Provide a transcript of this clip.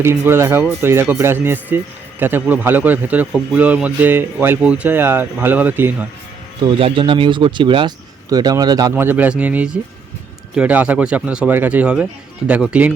Clean করে দেখাবো। তো এই দেখো ব্রাশ নিয়ে এসেছি, যাতে পুরো ভালো করে ভেতরে খোপগুলোর মধ্যে অয়েল পৌঁছায় আর ভালোভাবে ক্লিন হয়। তো যার জন্য আমি ইউজ করছি ব্রাশ। তো এটা আমরা দাঁত মাজা ব্রাশ নিয়ে নিয়েছি। তো এটা আশা করছি আপনাদের সবার কাছেই হবে। তো দেখো ক্লিন।